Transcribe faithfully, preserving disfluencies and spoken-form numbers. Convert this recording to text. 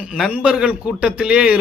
நண்பர்கள் கூட்டத்திலே.